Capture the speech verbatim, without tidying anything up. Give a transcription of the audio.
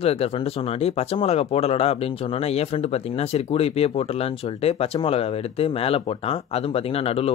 இருக்கிற ஃப்ரெண்டு சொன்னாடி பச்சை மிளகா போடலடா அப்படின்னு சொன்னோன்னா என் ஃப்ரெண்டு பார்த்தீங்கன்னா சரி கூட இப்பயே போட்டுடலான்னு சொல்லிட்டு பச்சை மிளகாவை எடுத்து மேலே போட்டான். அதுவும் பார்த்தீங்கன்னா நடுவில்.